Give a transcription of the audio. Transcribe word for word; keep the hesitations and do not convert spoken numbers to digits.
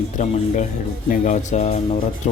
मित्रमंडळ हेदुटणे गावचा नवरात्र.